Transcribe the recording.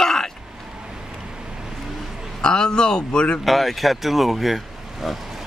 I don't know, but if... All right, Captain Lou here.